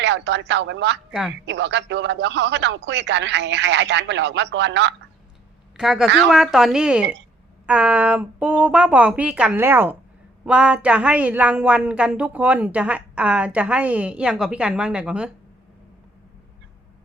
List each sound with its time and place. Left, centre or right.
0.0 s a man's voice: right
5.7 s a woman's voice: centre